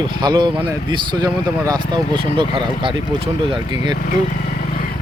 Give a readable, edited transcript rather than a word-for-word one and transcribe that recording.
ভালো মানে দৃশ্য যেমন তেমন রাস্তাও প্রচণ্ড খারাপ, গাড়ি প্রচণ্ড জার্কিং, একটু।